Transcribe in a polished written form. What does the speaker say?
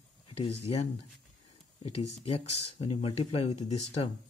It is n, it is x. When you multiply with this term,